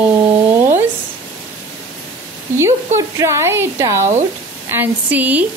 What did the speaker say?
You could try it out and see.